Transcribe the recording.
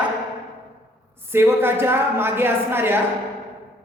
सेवकाच्या मागे असणाऱ्या.